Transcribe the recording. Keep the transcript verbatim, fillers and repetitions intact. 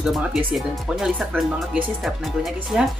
Juga banget guys ya. Dan pokoknya Lisa keren banget guys ya setiap penampilannya guys ya.